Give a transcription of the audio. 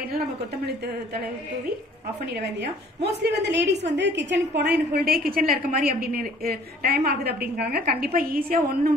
நம்ம கொத்தமல்லி தழை தூவி ஆஃப் பண்ணிட வேண்டியா. மோஸ்ட்லி வந்து லேடிஸ் வந்து கிச்சனுக்கு போனால் எனக்கு ஃபுல் டே கிச்சனில் இருக்க மாதிரி அப்படின்னு டைம் ஆகுது அப்படிங்கிறாங்க. கண்டிப்பாக ஈஸியாக ஒன்று.